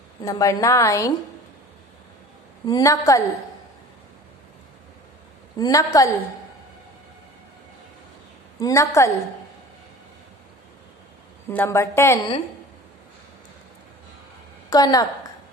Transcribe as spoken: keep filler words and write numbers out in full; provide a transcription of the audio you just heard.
Number nine, knuckle, knuckle, knuckle. Number ten, Kanak.